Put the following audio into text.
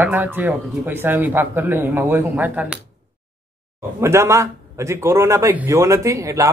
ના છે, પછી પૈસા એવી ભાગ કરી લે, એમાં હોય હું માયતા. મજામાં? હજી કોરોના ભાઈ ગયો નથી એટલે.